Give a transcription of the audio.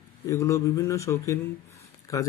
এগুলো বিভিন্ন শৌখিন কাজে।